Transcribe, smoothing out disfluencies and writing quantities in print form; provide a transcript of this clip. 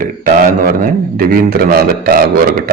ടാ എന്ന് പറഞ്ഞാൽ രവീന്ദ്രനാഥ് ടാഗോർ.